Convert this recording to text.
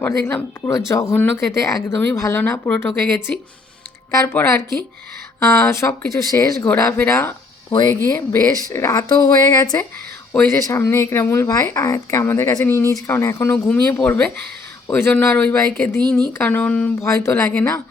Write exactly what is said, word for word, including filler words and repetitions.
দেখলাম পুরো জঘন্য খেতে, একদমই ভালো না, পুরো ঠকে গেছি। তারপর আর কি সব কিছু শেষ, ঘোরাফেরা হয়ে গিয়ে বেশ রাতও হয়ে গেছে। ওই যে সামনে ইকরামুল ভাই আয়াতকে আমাদের কাছে নিয়ে নিয়েছি, কারণ এখনও ঘুমিয়ে পড়বে, ওই জন্য আর ওই বাইকে দিইনি, কারণ ভয় তো লাগে না।